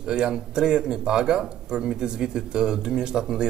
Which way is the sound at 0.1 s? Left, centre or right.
Right.